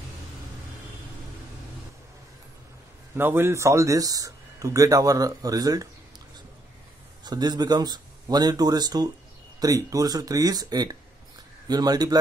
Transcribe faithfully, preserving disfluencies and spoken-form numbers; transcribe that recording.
Now we'll solve this to get our result. So this becomes one into two raised to three. two raised to three is eight. You will multiply.